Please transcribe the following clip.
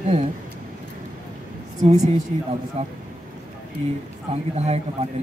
සුවිශේෂී දවසක්. ඒ සංවිධායක මණ්ඩලය.